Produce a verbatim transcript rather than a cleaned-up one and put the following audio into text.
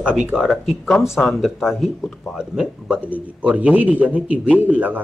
अभिकारक की कम सांद्रता ही उत्पाद में बदलेगी। और यही रीजन है कि वेग लगातार।